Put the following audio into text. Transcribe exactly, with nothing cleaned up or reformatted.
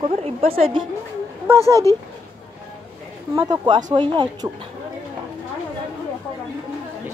Bir dhibba sadi dhibba sadi amma tokko as wayyaa jechuudha.